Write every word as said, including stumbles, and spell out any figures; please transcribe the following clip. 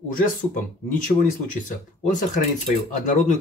Уже с супом ничего не случится. Он сохранит свою однородную